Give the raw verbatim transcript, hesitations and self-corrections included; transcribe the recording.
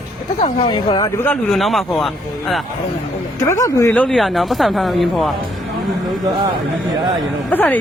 ပိုက်ဆံထောင်ရင်ခေါ်တာဒီဘက်ကလူတွေနောက်မှခေါ်อ่ะအဲ့ဒါဒီဘက်ကလူတွေလုံးလိုက်ရနော်ပိုက်ဆံထောင်ရင်ခေါ်อ่ะ လို့တော့အရေးကြီးအဲ့ရင်တော့ ပိုက်ဆံ။